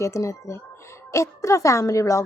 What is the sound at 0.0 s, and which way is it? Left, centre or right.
Speech, left.